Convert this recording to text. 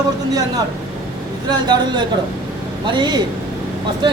పడుతుంది అన్నాడు ఇజ్రాయెల్ దాడుల్లో ఎక్కడో. మరి ఫస్ట్.